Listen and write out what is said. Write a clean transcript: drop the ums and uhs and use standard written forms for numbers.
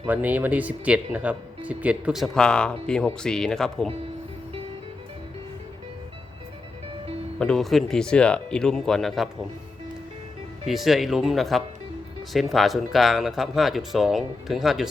วันนี้วันที่ 17 นะครับ 17 พฤษภาปี 64 นะครับผม มาดูขึ้นผีเสื้ออีลุ่มก่อนนะครับผม ผีเสื้ออีลุ่มนะครับ เส้นผ่าศูนย์กลางนะครับ 5.2 ถึง